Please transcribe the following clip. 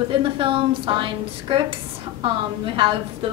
Within the film, signed scripts. We have the